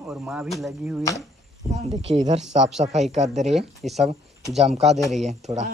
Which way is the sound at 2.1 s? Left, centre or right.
Right.